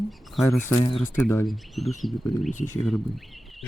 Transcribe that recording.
Хай росте, росте далі. Піду собі подивлюся ще гриби.